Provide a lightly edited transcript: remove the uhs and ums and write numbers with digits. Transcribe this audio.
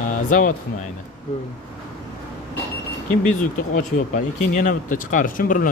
Zavod qilmaydi. Keyin беззвук ni ochib yopadi. Keyin yana bitta chiqarish uchun bir bilan.